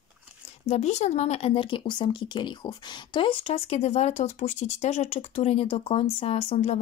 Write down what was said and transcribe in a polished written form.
Dla bliźniąt mamy energię ósemki kielichów. To jest czas, kiedy warto odpuścić te rzeczy, które nie do końca są dla